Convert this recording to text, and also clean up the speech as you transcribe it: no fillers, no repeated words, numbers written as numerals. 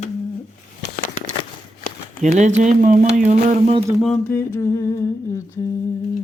Geleceğim ama yollarıma duman bürüdü.